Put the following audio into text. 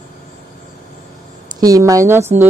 He might not know.